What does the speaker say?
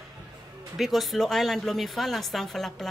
Bikos lo aelan blo mifala samfala